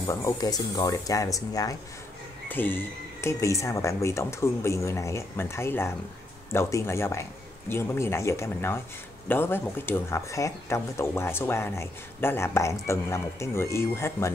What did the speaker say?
Vẫn ok, single, đẹp trai và xinh gái. Thì cái vì sao mà bạn vì tổn thương vì người này ấy, mình thấy là đầu tiên là do bạn. Nhưng giống như nãy giờ cái mình nói, đối với một cái trường hợp khác trong cái tụ bài số 3 này, đó là bạn từng là một cái người yêu hết mình.